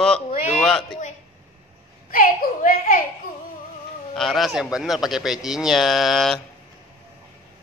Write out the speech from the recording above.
Dua, tiga. Kue. Aras yang bener pakai pecinya.